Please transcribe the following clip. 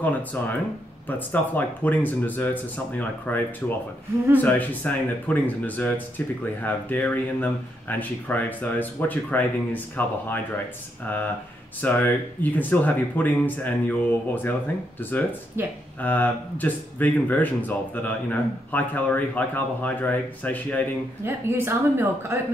On its own, but stuff like puddings and desserts are something I crave too often. So she's saying that puddings and desserts typically have dairy in them, and she craves those. What you're craving is carbohydrates. So you can still have your puddings and your, what was the other thing? Desserts? Yeah. Just vegan versions of that are, you know, high calorie, high carbohydrate, satiating. Yep, use almond milk, oat